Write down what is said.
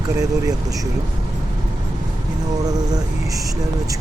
Karaya doğru yaklaşıyorum. Yine orada da inişler ve